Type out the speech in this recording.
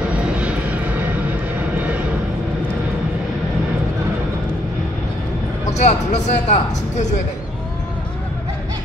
석재야, 둘러싸였다. 침투해줘야 돼.